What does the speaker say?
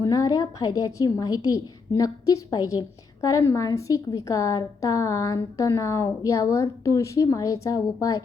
होणाऱ्या फायद्याची माहिती नक्कीच पाहिजे, कारण मानसिक विकार, ताण, तणाव यावर तुळशी माळेचा उपाय.